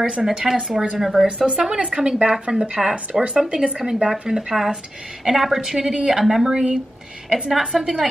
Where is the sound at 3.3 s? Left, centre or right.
Right.